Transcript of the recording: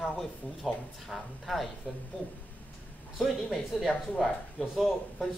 它会服从常态分布，所以你每次量出来，有时候分。